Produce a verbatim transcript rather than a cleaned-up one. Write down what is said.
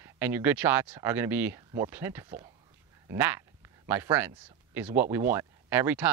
and your good shots are gonna be more plentiful. And that, my friends, is what we want every time.